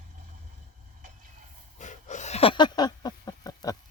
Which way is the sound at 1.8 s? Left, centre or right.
Left.